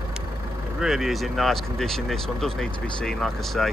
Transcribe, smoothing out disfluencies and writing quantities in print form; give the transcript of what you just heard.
It really is in nice condition, this one. Does need to be seen, like I say.